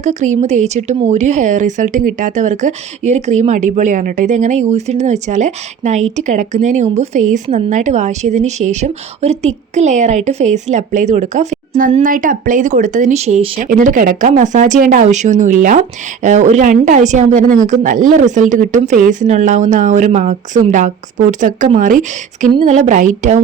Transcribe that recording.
Cream തേച്ചിട്ടും ഒരു റിസൾട്ടും കിട്ടാത്തവർക്ക് ഈ ഒരു ക്രീം അടിപൊളിയാണ് കേട്ടോ. ഇതെങ്ങനെ യൂസ് ചെയ്യേണ്ടതെന്ന് വെച്ചാൽ നൈറ്റ് കിടക്കുന്നതിന് മുമ്പ് ഫേസ് നന്നായിട്ട് വാഷ് ചെയ്തതിന് ശേഷം ഒരു തിക്ക് ലെയറായിട്ട് ഫേസിൽ അപ്ലൈ ചെയ്ത് കൊടുക്കുക. നന്നായിട്ട് അപ്ലൈ ചെയ്ത് കൊടുത്തതിന് ശേഷം എന്നിട്ട് കിടക്കാം. മസാജ് ചെയ്യേണ്ട ആവശ്യമൊന്നുമില്ല. ഒരു 2 ആഴ്ചയാകുമ്പോൾ തന്നെ നിങ്ങൾക്ക് നല്ല റിസൾട്ട് കിട്ടും. ഫേസിനുള്ളാവുന്ന ആ ഒരു മാർക്സും ഡാർക്ക് സ്പോട്ട്സൊക്കെ മാറി സ്കിന്ന് നല്ല ബ്രൈറ്റ് ആവും.